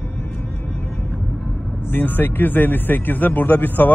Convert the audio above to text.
1858'de burada bir savaş.